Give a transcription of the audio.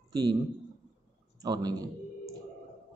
3 और नहीं है।